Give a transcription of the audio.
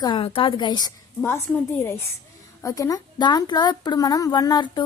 కాదు guys, basmati rice. ఓకేనా? దాంట్లో ఇప్పుడు మనం 1 or 2.